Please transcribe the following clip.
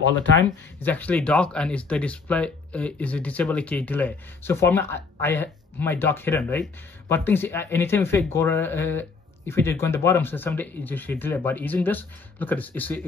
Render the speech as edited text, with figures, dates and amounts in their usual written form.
All the time is actually dock and is the display is a disable key delay. So for me, I my dock hidden, right? But things anytime if I go if I just go on the bottom, so someday it's just delay. But using this, look at this, it's